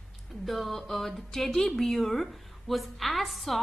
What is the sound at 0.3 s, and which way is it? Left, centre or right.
A woman's voice, centre.